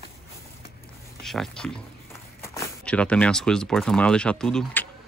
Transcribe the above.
Deixar aqui. Tirar também as coisas do porta-malas, deixar tudo.